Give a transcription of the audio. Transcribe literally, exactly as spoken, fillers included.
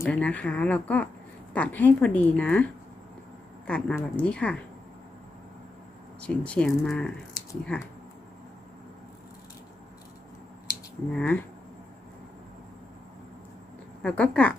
แล้วนะคะ เราก็ตัดให้พอดีนะ ตัดมาแบบนี้ค่ะ เฉียงเฉียงมา นี่ค่ะ นะ แล้วก็กะ